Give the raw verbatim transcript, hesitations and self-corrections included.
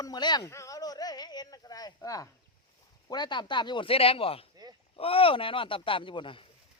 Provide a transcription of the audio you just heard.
มือแรง เอาโลดเด้อเอ็นน่ะก็ได้ อ่าผู้ใดตามตามอยู่บนเสแดงบ่โอ้แน่นอนตามตามอยู่บนน่ะ